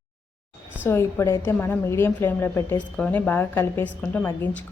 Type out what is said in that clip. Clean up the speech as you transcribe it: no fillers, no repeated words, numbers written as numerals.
So ఇప్పుడైతే మనం medium ఫ్లేమ్లో పెట్టేసుకొని బాగా కలిపేసుకుంటూ మగ్గించుకోవాలి.